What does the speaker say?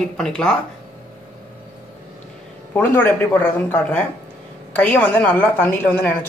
Heat பண்ணிக்கலாம். உளுந்து வடை எப்படி போடுறதுன்னு காட்டுறேன். கையை வந்து நல்லா தண்ணியில் வந்து நினச்சி.